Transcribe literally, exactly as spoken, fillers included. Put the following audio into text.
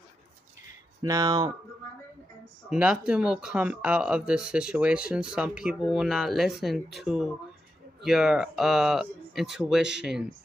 Now, nothing will come out of this situation. Some people will not listen to your uh, intuition.